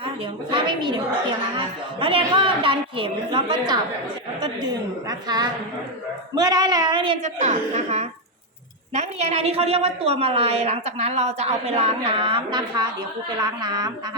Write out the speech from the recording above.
เดี๋ยวถ้าไม่มีเดี๋ยวครูเตรียมมาให้นักเรียนก็ดันเข็มแล้วก็จับแล้วก็ดึงนะคะ เมื่อได้แล้วนักเรียนจะตัดนะคะ นักเรียนอันนี้เขาเรียกว่าตัวมาลัยหลังจากนั้นเราจะเอาไปล้างน้ำนะคะ เดี๋ยวครูไปล้างน้ำนะคะ